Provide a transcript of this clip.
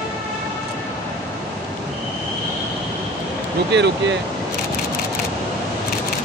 रुकिए रुकिए।